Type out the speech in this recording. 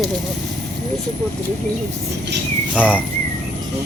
দেখো নিচে কত। হ্যাঁ।